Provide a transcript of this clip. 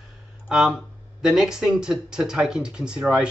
The next thing to take into consideration